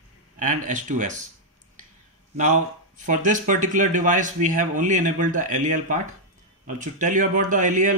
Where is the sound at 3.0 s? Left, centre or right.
Right.